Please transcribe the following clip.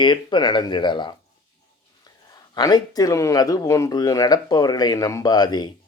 ஏற்ப நடந்திடலாம். அனைத்திலும் அதுபோன்று நடப்பவர்களை நம்பாதே.